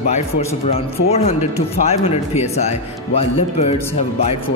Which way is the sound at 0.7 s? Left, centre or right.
Centre.